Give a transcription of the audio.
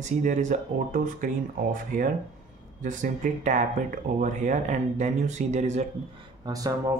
See there is a auto screen off here. Just simply tap it over here and then you see there is a some of